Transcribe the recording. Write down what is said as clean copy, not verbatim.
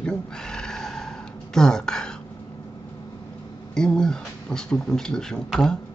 Так. И мы поступим следующим. К.